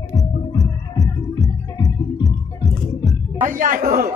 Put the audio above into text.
भैया हो।